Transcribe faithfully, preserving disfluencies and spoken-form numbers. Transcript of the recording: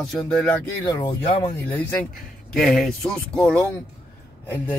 De él aquí, lo llaman y le dicen que Jesús Colón, el de